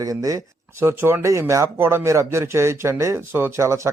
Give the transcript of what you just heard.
జరిగింది. సో చూడండి, ఈ మ్యాప్ కూడా మీరు అబ్జర్వ్ చేయొచ్చండి. సో చాలా.